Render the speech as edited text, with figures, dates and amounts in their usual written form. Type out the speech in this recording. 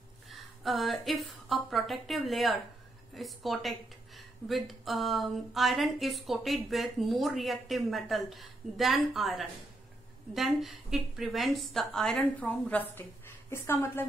If a protective layer is coated with iron is coated with more reactive metal than iron, then it prevents the iron from rusting. इसका मतलब